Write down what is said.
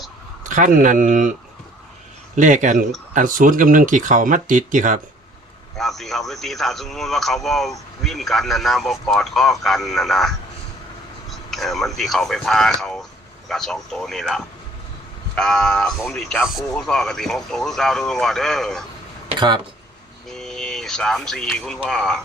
ขั้นนั้นเลขอัน0กับ1ที่เขามาติดจีครับ ครับที่เขาไปตีถ้าสมมติว่าเขาบ่วิ่งกันนะนะบ่กอดข้อกันนะนะ เออมันที่เขาไปพาเขากับสองตัวนี่ละผมที่จับคู่คุณพ่อกับที่หกตัวคือเก้าด้วยว่าเด้อ ครับ มี34คุณพ่อ